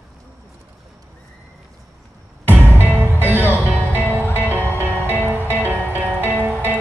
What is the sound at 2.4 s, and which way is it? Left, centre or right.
Music, right.